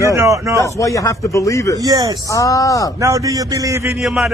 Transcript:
You don't know. That's why you have to believe it. Yes. Ah. Now, do you believe in your mother?